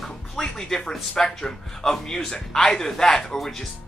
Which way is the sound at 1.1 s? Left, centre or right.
Centre.